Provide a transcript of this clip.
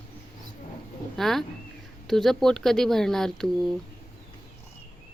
हां, तुझं पोट कधी भरणार तू?